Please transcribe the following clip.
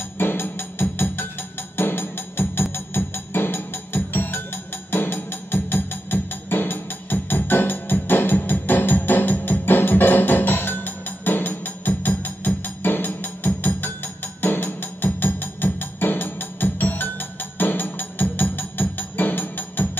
(no speech)